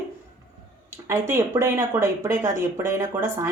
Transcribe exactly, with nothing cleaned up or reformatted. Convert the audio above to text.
అయితే ఎప్పుడైనా కూడా, ఇప్పుడే కాదు ఎప్పుడైనా కూడా సాయంత్రం.